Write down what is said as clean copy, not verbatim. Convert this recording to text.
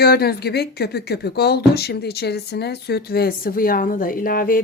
Gördüğünüz gibi köpük köpük oldu. Şimdi içerisine süt ve sıvı yağını da ilave